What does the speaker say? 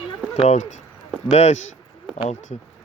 4, 5, 6.